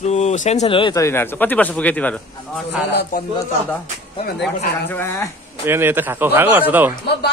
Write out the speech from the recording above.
सानो सानो हो तर यिनीहरू चाहिँ कति वर्ष पुग्यो तिमीहरू? 15, 14। यो त खाएको खाएको गर्छ त हौ।